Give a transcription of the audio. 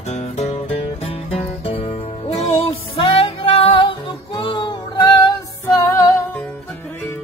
O Sagrado Coração de Cristo.